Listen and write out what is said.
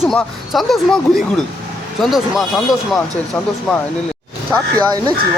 சந்தோஷமா சந்தோஷமா குதி குடு. சந்தோஷமா சந்தோஷமா, சரி சந்தோஷமா. என்ன சாப்பிட்டியா? என்னாச்சு?